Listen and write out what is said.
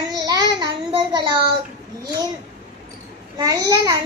நல்ல நண்பர்களாயின் நல்ல.